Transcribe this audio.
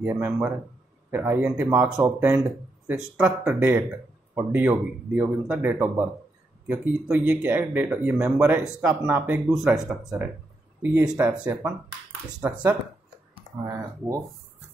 ये मेंबर है। फिर INT marks obtained, फिर स्ट्रक्ट डेट और DOB, DOB मतलब date of birth, क्योंकि तो ये क्या है, डेट, ये मेंबर है, इसका अपना आप एक दूसरा स्ट्रक्चर है। तो ये इस टाइप से अपन स्ट्रक्चर वो।